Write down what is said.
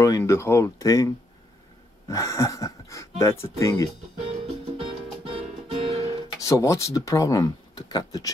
Ruin the whole thing. That's a thingy. So what's the problem to cut the